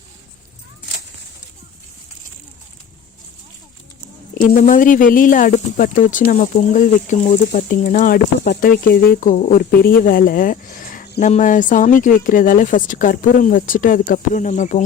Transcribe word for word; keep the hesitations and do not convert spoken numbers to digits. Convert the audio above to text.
இந்த மாதிரி வெளியில் அடுப்பு பற்ற வச்சு நம்ம பொங்கல் வைக்கும்போது பார்த்திங்கன்னா அடுப்பு பற்ற வைக்கிறதே ஒரு பெரிய வேலை. நம்ம சாமிக்கு வைக்கிறதால ஃபஸ்ட்டு கற்பூரம் வச்சுட்டு அதுக்கப்புறம் நம்ம பொங்கல்.